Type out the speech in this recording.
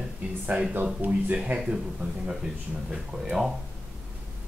Inside the boy's head 부분 생각해 주시면 될 거예요.